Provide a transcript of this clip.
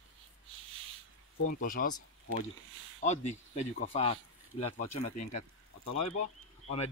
Fontos az, hogy addig tegyük a fát, illetve a csemeténket a talajba, ameddig